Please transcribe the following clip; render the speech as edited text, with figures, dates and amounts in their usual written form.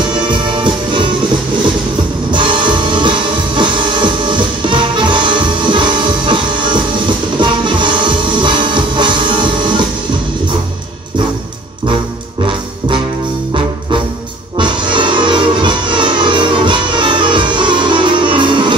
(no speech)